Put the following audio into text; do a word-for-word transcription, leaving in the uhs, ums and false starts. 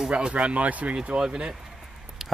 All rattles around nicely when you're driving it.